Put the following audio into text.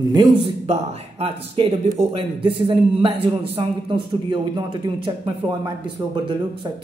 Music by artist KWON. This is an imaginary song with no studio, with no autotune. Check my flow, I might be slow, but the looks I